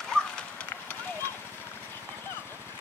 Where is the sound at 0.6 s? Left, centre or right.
Left.